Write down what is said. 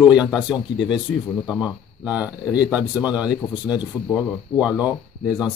L'orientation qui devait suivre, notamment le rétablissement de la Ligue professionnelle du football ou alors les